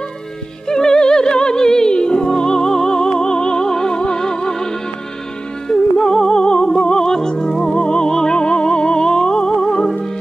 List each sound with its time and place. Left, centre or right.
0.7 s music: centre